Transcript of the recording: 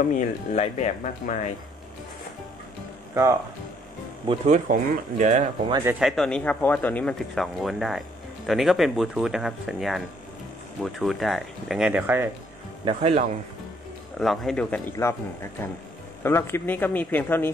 มีหลายแบบมากมาย ก็ บลูทูธผมเดี๋ยวผมอาจจะใช้ตัวนี้ครับ เพราะว่าตัวนี้มัน 12 โวลต์ได้ ตัวนี้ก็เป็นบลูทูธนะครับ สัญญาณ บลูทูธได้ยังไงเดี๋ยวค่อย ลองให้ดูกันอีกรอบหนึ่งแล้วกันสำหรับคลิปนี้ก็มีเพียงเท่านี้。